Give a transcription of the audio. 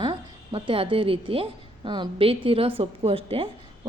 ಮತ್ತು ಅದೇ ರೀತಿ ಬೇಯ್ತಿರೋ ಸೊಪ್ಪು ಅಷ್ಟೇ.